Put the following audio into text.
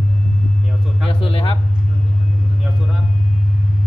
เหนียวสุดครับ เหนียวสุดเลยครับ เหนียวสุดครับ